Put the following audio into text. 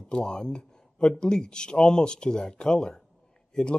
Blonde, but bleached almost to that color. It looked.